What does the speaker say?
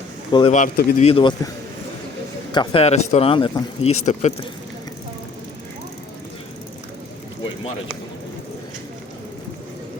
Коли варто відвідувати кафе, ресторани, там, їсти, пити. Ой, Марочка.